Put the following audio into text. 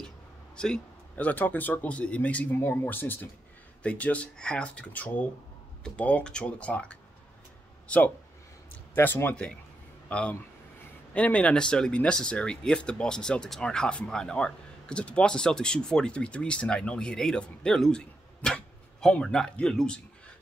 See, as I talk in circles, it makes even more and more sense to me. They just have to control the ball, control the clock. So that's one thing. And it may not necessarily be necessary if the Boston Celtics aren't hot from behind the arc. Because if the Boston Celtics shoot 43 threes tonight and only hit 8 of them, they're losing. Home or not, you're losing.